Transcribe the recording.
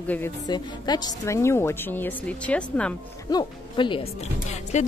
Пуговицы. Качество не очень, если честно. Ну, полиэстер.